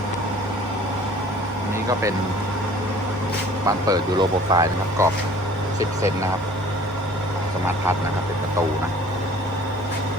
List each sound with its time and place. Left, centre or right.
3.7 s speech: centre